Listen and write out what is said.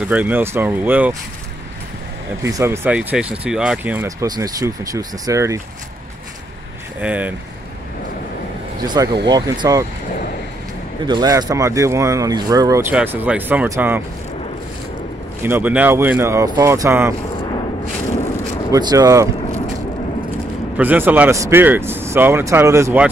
The Great Millstone Ruel. And peace, love, and salutations to you, Akim, that's pushing his truth and true sincerity. And just like a walk and talk, I think the last time I did one on these railroad tracks, it was like summertime. You know, but now we're in the fall time, which presents a lot of spirits. So I want to title this Watch.